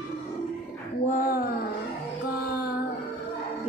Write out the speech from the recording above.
Wa. Ka.